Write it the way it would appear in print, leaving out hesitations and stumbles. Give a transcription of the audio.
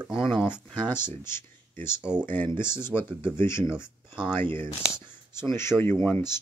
On-off passage is ON. This is what the division of pi is. So I want to show you one.